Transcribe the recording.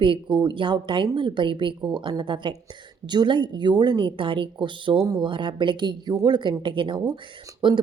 ಬೇಕು, ಯಾವ ಟೈಮಲ್ಲಿ ಬರಿಬೇಕು ಅನ್ನೋದಾದರೆ, ಜುಲೈ 7ನೇ ತಾರೀಕು ಸೋಮವಾರ ಬೆಳಗ್ಗೆ 7 ಗಂಟೆಗೆ ನಾವು ಒಂದು.